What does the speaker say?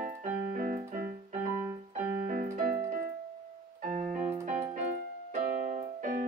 (no speech)